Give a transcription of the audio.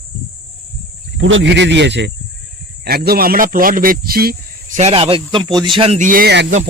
পুরো ঘিরে দিয়েছে একদম। আমরা প্লট বেচছি স্যার, একদম পজিশন দিয়ে একদম।